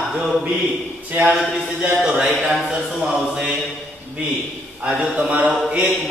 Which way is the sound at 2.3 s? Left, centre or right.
Centre.